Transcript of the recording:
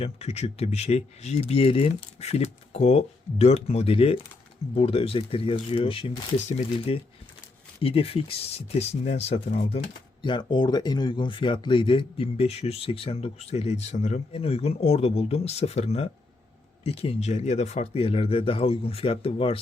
Küçük de bir şey. JBL'in Flip Go 4 modeli. Burada özellikleri yazıyor. Şimdi teslim edildi. Idefix sitesinden satın aldım. Yani orada en uygun fiyatlıydı. 1589 TL'ydi sanırım. En uygun orada buldum. Sıfırını ikinci el ya da farklı yerlerde daha uygun fiyatlı varsa.